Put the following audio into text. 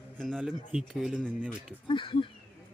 എന്നാലും ഈ ക്യൂവിൽ നിന്നേ പറ്റൂ.